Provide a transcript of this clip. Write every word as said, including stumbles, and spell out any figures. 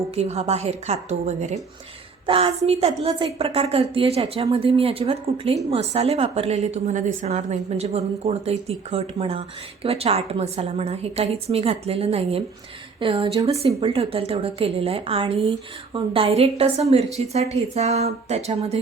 किंवा बाहेर खातो वगैरे. तर आज मी त्यातलाच एक प्रकार करते आहे ज्याच्यामध्ये मी अजिबात कुठलेही मसाले वापरलेले तुम्हाला दिसणार नाहीत. म्हणजे वरून कोणतंही तिखट म्हणा किंवा चाट मसाला म्हणा, हे काहीच मी घातलेलं नाही आहे. जेवढं सिम्पल ठेवता येईल तेवढं केलेलं आहे आणि डायरेक्ट असं मिरचीचा ठेचा त्याच्यामध्ये.